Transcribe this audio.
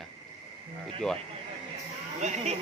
สุดยอด